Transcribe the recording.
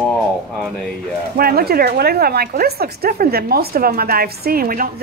On a. When I looked at her, I'm like, well, this looks different than most of them that I've seen. We don't.